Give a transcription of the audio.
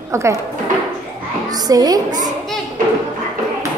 Okay. 6.